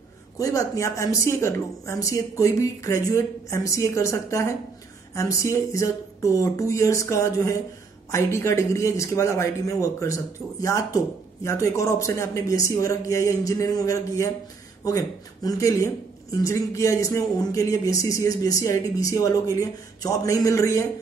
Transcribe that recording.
कोई बात नहीं, आप MCA कर लो। MCA कोई भी ग्रेजुएट MCA कर सकता है। MCA is a 2 years का जो है IT का डिग्री है, जिसके बाद आप IT में वर्क कर सकते हो। या तो एक और ऑप्शन है, आपने BSc वगैरह किया है या इंजीनियरिंग वगैरह किया है, ओके, उनके लिए इंजीनियरिंग किया है जिसने, उनके लिए BSc CS, BSc IT, BCA वालों के लिए जॉब नहीं मिल रही है।